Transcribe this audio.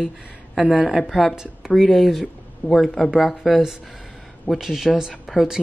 And then I prepped 3 days worth of breakfast, which is just protein.